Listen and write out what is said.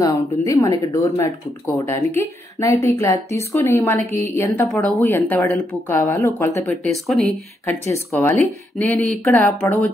ఉంటుంది మనకి door mat కుట్టుకోవడానికి. Nightie cloth తీసుకొని మనకి ఎంత పొడవు ఎంత వెడల్పు కావాలో కొలత పెట్టేసుకొని కట్ చేసుకోవాలి. నేను ఇక్కడ పొడవు